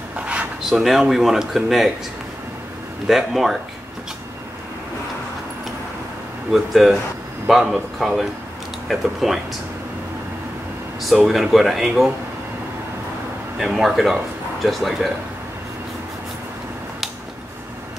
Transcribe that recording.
So now we want to connect that mark with the bottom of the collar at the point. So we're going to go at an angle and mark it off just like that.